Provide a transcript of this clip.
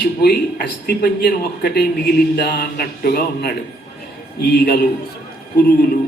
పోయి అస్థిపంజరం ఒక్కటే మిగిలిందా అన్నట్టుగా ఉన్నాడు. ఈగలు, పురుగులు.